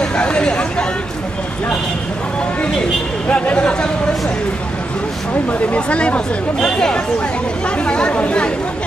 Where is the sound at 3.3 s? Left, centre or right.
Centre.